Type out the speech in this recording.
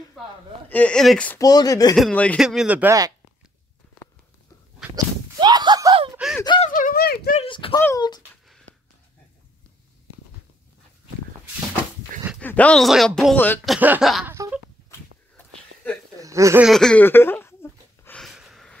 It exploded and like hit me in the back. That was my leg. That is cold. That was like a bullet.